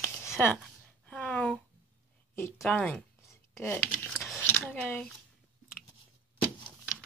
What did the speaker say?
So, how it going? Good. Okay.